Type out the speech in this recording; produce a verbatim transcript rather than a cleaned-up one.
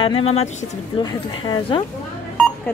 أنا ماما تمشي تبدل واحد الحاجة.